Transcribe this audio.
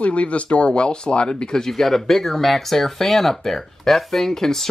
Leave this door well slotted because you've got a bigger Maxxair fan up there. That thing can